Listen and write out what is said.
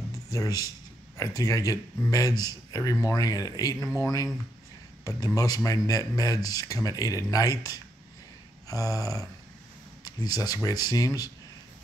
I think I get meds every morning at 8 in the morning, but most of my net meds come at 8 at night. At least that's the way it seems.